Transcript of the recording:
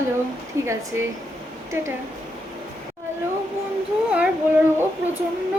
Hello, ঠিক আছে, tata. Hello বন্ধু, আর বলো না গো, প্রচণ্ড।